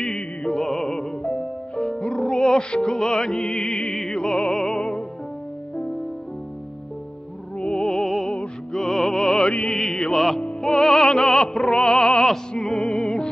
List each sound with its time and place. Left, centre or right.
0.5 s music: centre
1.2 s music: left
7.5 s music: left
8.0 s music: centre; by 12.3 s left
12.5 s opera: centre